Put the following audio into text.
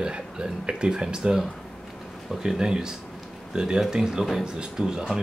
An active hamster. Okay, then the other things look at the stools. How many